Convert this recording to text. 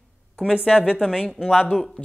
Comecei a ver também um lado